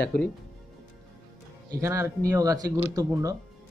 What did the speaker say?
চাকরি। এখানে আরেকটি নিয়োগ আছে গুরুত্বপূর্ণ।